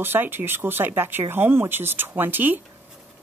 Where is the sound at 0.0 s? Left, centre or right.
Right.